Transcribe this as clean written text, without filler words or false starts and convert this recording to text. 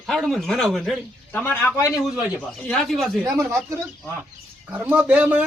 હાડ મન મનાવ રેડી. તમારે આ કોઈ નહીં હુજવા છે પાછો. એ સાચી વાત છે. મહેમાન, વાત કરો. હા. ઘરમાં બે.